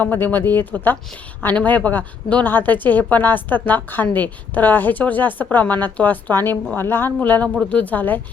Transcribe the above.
मध्ये मध्ये येत होता. आणि मग हे बघा, दोन हाताचे हे पण असतात ना खांदे, तर ह्याच्यावर जास्त प्रमाणात तो असतो आणि लहान मुलाला मुडदूस झाला आहे.